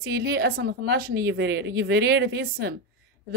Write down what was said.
Yettili ass n 12 n yebrir. Yebrir d isem.